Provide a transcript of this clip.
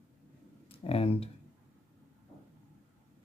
And.